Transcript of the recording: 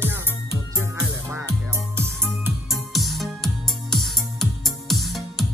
Một chiếc 203 kéo.